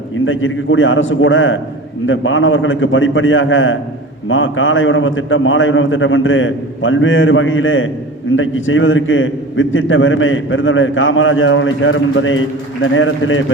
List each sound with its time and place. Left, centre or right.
0.3 s a man's voice: left